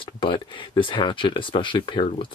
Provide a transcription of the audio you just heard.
But this hatchet, especially paired with